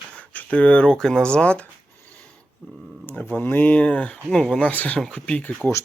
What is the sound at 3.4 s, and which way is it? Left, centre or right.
Speech, left.